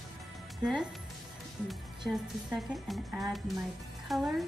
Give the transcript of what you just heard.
This in just a second and add my color.